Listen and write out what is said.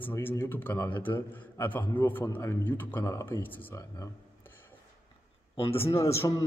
Einen riesen YouTube-Kanal hätte, einfach nur von einem YouTube-Kanal abhängig zu sein. Ja. Und das sind alles schon